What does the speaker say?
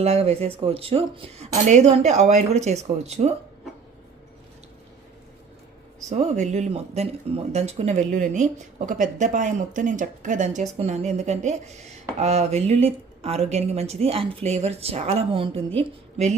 లాగా వేసేసుకోవచ్చు, లేదు అంటే అవాయిడ్ కూడా చేసుకోవచ్చు. సో వెల్లుల్లి మొత్తం దంచుకున్న వెల్లుల్లిని ఒక పెద్ద పాయ మొత్తం నేను చక్కగా దంచేసుకున్నాను. ఎందుకంటే వెల్లుల్లి ఆరోగ్యానికి మంచిది అండ్ ఫ్లేవర్ చాలా బాగుంటుంది.